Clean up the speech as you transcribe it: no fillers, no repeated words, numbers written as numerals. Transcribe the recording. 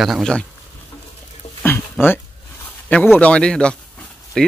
Thẳng cho anh. Đấy. Em cứ buộc đầu này đi, được. Tí.